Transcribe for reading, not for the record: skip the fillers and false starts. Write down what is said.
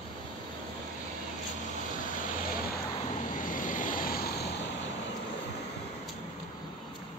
(no speech)